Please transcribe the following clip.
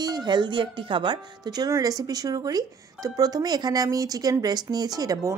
Healthy একটি খাবার। তো চলুন রেসিপি শুরু করি। তো প্রথমে এখানে আমি চিকেন ব্রেস্ট নিয়েছি, এটা বোন।